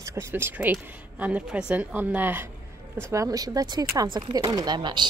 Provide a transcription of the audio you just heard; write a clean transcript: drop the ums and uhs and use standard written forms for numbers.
Christmas tree and the present on there as well. Which they're £2. I can get one of them actually.